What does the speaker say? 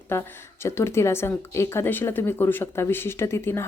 चतुर्थीला, एकादशीला तुम्ही करू शकता. विशिष्ट तिथीनं.